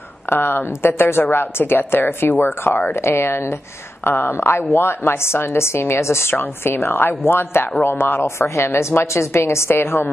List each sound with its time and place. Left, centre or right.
0.3 s a woman's voice: left
4.0 s a woman's voice: left
6.3 s a woman's voice: left